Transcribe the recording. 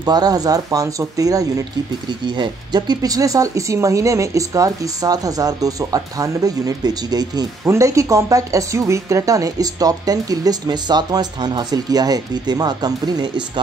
12,513 unit की बिक्री की है, जबकि पिछले साल इसी महीने में इस कार की 7,298 यूनिट बेची गई थी। Hyundai की कॉम्पैक्ट SUV Creta ने इस टॉप 10 की लिस्ट में 7वां स्थान हासिल किया है। बीते माह कंपनी ने इस